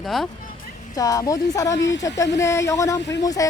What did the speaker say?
자, 모든 사람이 죄 때문에 영원한 불못에.